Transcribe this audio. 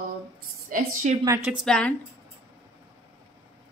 S-shaped matrix band.